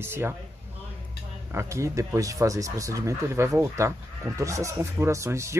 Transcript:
Iniciar. Aqui, depois de fazer esse procedimento, ele vai voltar com todas as configurações de